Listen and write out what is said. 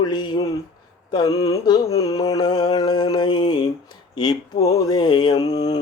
ஒளியும் தந்து உன் மணாளனை இப்போதேயம்.